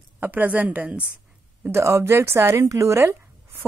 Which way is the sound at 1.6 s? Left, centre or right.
Right.